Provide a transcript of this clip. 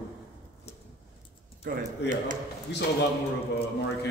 Go ahead. Yeah, we saw a lot more of Amari.